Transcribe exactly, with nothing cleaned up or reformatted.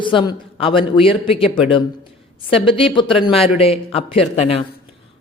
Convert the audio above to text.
ദിവസം അവൻ ഉയിർപ്പിക്കപ്പെടും. സെബദീപുത്രന്മാരുടെ അഭ്യർത്ഥന.